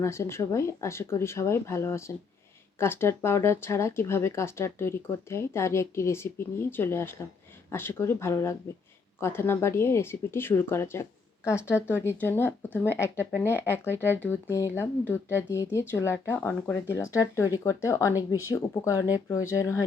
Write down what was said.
আছেন সবাই? আশা করি সবাই ভালো আছেন। কাস্টার্ড পাউডার ছাড়া কিভাবে কাস্টার্ড তৈরি করতে হয় তারই একটি রেসিপি নিয়ে চলে আসলাম। আশা করি ভালো লাগবে। কথা না বাড়িয়ে রেসিপিটি শুরু করা যাক। কাস্টার্ড তৈরির জন্য প্রথমে একটা প্যানে 1 লিটার দুধ নিয়ে নিলাম। দুধটা দিয়ে দিয়ে চুলাটা অন করে দিলাম। কাস্টার্ড তৈরি করতে অনেক বেশি উপকরণের প্রয়োজন হয়।